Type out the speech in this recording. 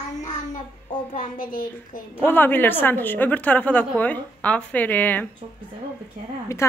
Anne anne, o pembe değil, kırmızı. Olabilir, sen öbür tarafa da koy. Aferin. Çok güzel oldu Kerem. Bir tane.